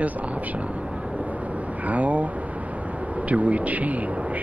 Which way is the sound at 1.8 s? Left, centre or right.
Right.